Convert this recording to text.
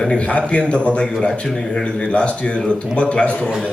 ನೀವು ಹ್ಯಾಪಿ ಅಂತ ಬಂದಾಗ, ಇವ್ರು ಆ್ಯಕ್ಚುಲಿ ನೀವು ಹೇಳಿದ್ರಿ, ಲಾಸ್ಟ್ ಇಯರ್ ತುಂಬ ಕ್ಲಾಸ್ ತೊಗೊಂಡೆ.